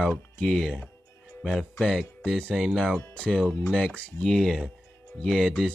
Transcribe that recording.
Out gear. Matter of fact, this ain't out till next year. Yeah, this.